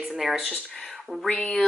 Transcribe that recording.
In there. It's just really,